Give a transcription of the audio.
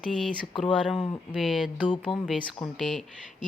ప్రతి శుక్రవారం ధూపం వేసుకుంటే.